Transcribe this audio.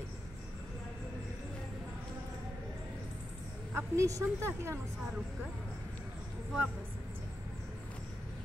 अपनी क्षमता के अनुसार रुककर वापस आ जाए।